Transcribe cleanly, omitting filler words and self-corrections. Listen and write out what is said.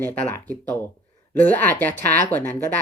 ในตลาดคริปโต หรืออาจจะช้ากว่านั้นก็ได้